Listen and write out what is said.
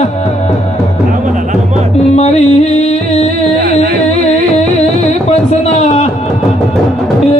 મારી પંચના.